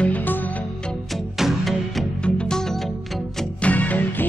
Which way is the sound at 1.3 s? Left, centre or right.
Centre.